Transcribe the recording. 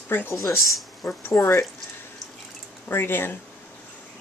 Sprinkle this or pour it right in.